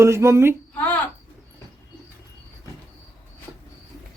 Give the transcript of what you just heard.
सोनूची mummy. हा.